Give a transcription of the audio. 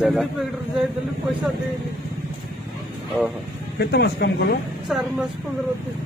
ଚିଙ୍ଗଡ଼ି factory ଯାଇଥିଲି, ପଇସା ଦେଇନି। ଓହୋ। କେତେ ମାସ କାମ କଲ? 4 ମାସ 15 ଦିନ।